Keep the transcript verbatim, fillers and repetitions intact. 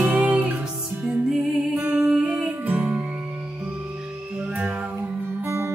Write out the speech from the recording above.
Keep spinning around.